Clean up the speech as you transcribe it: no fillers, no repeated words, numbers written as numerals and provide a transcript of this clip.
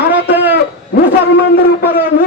ভারতে মুসলমানদের উপরে।